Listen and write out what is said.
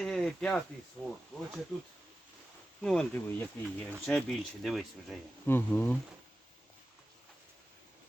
П'ятий сорт. Оце тут. Ну, вон диви, який є. Вже більше, дивись, вже є. Угу.